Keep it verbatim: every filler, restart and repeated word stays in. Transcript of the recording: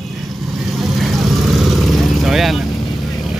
So ayan.